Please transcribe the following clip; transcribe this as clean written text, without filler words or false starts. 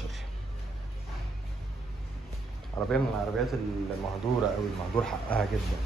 عربية من العربيات المهدورة أوي، المهدور حقها جدا.